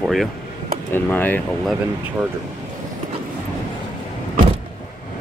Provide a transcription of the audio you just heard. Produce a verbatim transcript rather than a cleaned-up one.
For you in my eleven Charger.